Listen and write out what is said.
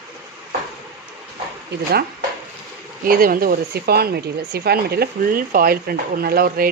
இதுதான். இது வந்து ஒரு chiffon material. Chiffon material full foil print, ஒரு நல்ல ஒரு.